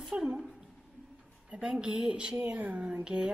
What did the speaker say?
Sıfır mı? Ben G şey G'ye.